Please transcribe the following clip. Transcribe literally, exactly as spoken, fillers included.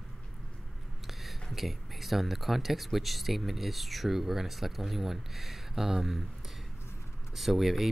Okay, based on the context, which statement is true? We're gonna select only one. Um, so we have A,